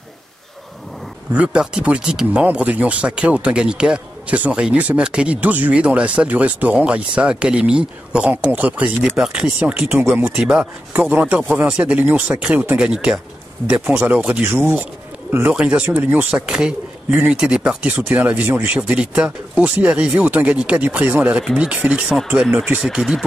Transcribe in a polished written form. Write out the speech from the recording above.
Le parti politique membre de l'Union sacrée au Tanganyika se sont réunis ce mercredi 12 juillet dans la salle du restaurant Raïssa à Kalemie. Rencontre présidée par Christian Kitungwa Muteba, coordonnateur provincial de l'Union sacrée au Tanganyika. Des points à l'ordre du jour: l'organisation de l'Union sacrée, l'unité des partis soutenant la vision du chef de l'État, aussi l'arrivée au Tanganyika du président de la République Félix-Antoine Tshisekedi.